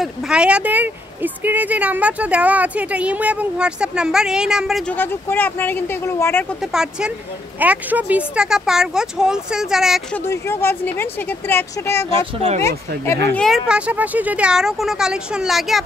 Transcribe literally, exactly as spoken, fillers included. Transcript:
ভাইয়াদের স্ক্রিনে যে নাম্বারটা দেওয়া আছে এটা ইমো এবং হোয়াটসঅ্যাপ নাম্বার, এই নাম্বারে যোগাযোগ করে আপনারা কিন্তু এগুলো অর্ডার করতে পারছেন। একশো বিশ টাকা পার গজ, হোলসেল যারা একশো দুইশো গজ নেবেন সেক্ষেত্রে একশো টাকা গজ পড়বে। এবং এর পাশাপাশি যদি আরও কোনো কালেকশন লাগে।